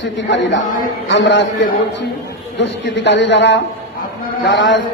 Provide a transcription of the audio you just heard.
দুষ্কৃতিকারীরা। আমরা আজকে বলছি, দুষ্কৃতিকারী যারা।